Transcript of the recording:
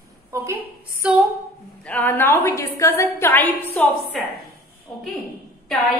Okay, so now we discuss the types of cell. Okay, type.